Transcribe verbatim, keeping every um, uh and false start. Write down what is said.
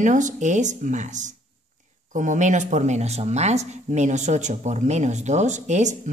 Menos es más. Como menos por menos son más, menos ocho por menos dos es